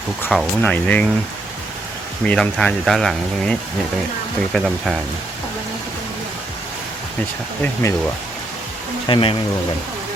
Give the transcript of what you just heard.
ภูเขาหน่อยนึง มีลำธารอยู่ด้านหลังตรงนี้ นี่ตรงนี้เป็นลำธาร ไม่ใช่ เอ๊ะ ไม่รู้อ่ะ ใช่ไหมไม่รู้เหมือนกัน